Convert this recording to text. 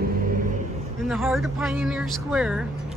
In the heart of Pioneer Square.